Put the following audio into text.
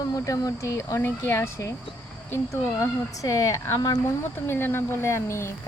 মোটামুটি অনেকে আসে, কিন্তু হচ্ছে আমার মন মতো মিলে না বলে আমি।